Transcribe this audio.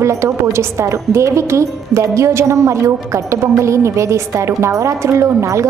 పూజిస్తారు. దేవికి దద్యోజనం మరియు కట్టె పొంగలి నివేదిస్తారు. నవరాత్రుల్లో నాలుగవ